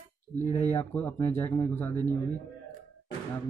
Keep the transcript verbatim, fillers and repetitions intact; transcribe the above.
Lead है ये आपको अपने जैक में घुसा देनी होगी। आप।